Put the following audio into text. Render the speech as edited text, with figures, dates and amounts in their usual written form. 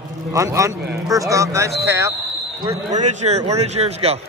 First off, nice cap. Where did yours go?